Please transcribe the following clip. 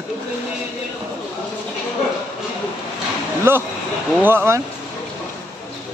Lo, kuha man.